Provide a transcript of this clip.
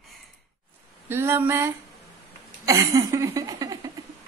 Lame.